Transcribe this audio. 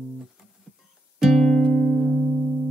(no speech)